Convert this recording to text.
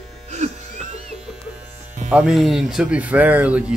I mean, to be fair, like you